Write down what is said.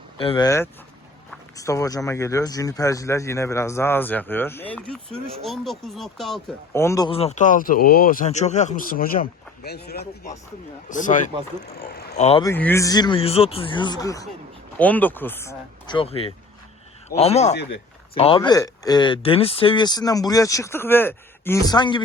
Evet. Mustafa hocama geliyoruz. Juniperciler yine biraz daha az yakıyor. Mevcut sürüş 19.6. 19.6. Oo, sen çok yakmışsın hocam. Ben süratli bastım ya. Ben de çok bastım. Abi 120, 130, 140, 19. Çok iyi. Ama abi deniz seviyesinden buraya çıktık ve insan gibi.